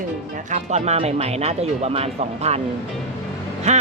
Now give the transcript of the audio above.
นะครับ ตอนมาใหม่ๆน่าจะอยู่ประมาณ 2,500